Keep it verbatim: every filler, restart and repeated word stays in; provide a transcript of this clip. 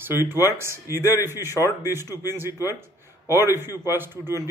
So it works either if you short these two pins it works, or if you pass two twenty.